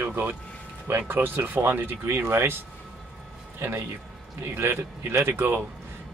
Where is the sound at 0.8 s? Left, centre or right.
Right.